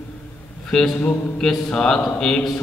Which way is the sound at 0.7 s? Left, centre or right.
Centre.